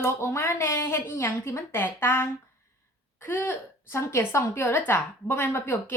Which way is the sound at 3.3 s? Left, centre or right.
Left.